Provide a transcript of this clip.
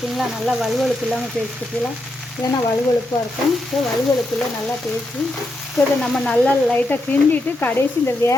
பார்த்தீங்களா, நல்லா வழுவழுப்பு இல்லாமல் போயிடுச்சு பார்த்தீங்களா? ஏன்னா வழுவழுப்பாக இருக்கும். ஸோ வழுவழுப்பில் நல்லா போயிடுச்சு. ஸோ இதை நம்ம நல்லா லைட்டாக கிண்டிட்டு கடைசி இந்த.